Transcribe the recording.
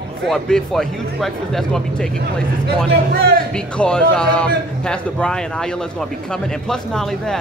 For a huge breakfast that's going to be taking place this morning because Pastor Brian Ayala is going to be coming. And plus, not only that,